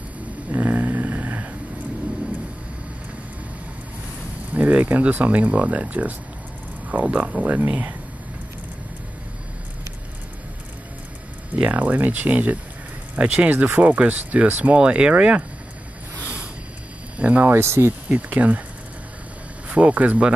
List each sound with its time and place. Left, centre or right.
0.5 s snoring: right
4.6 s speech: right
11.5 s speech: right
16.2 s a sound: right
17.2 s speech: right
17.5 s speech: right
18.0 s speech: right
19.7 s speech: right